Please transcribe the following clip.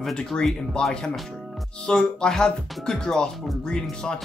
with a degree in biochemistry. So I have a good grasp on reading scientific